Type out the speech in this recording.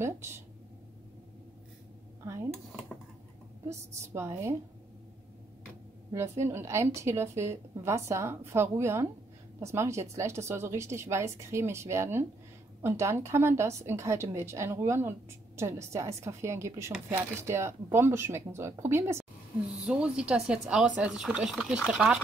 Mit 1 bis 2 Löffeln und einem Teelöffel Wasser verrühren. Das mache ich jetzt gleich. Das soll so richtig weiß cremig werden. Und dann kann man das in kalte Milch einrühren und dann ist der Eiskaffee angeblich schon fertig, der Bombe schmecken soll. Probieren wir es. So sieht das jetzt aus. Also ich würde euch wirklich raten,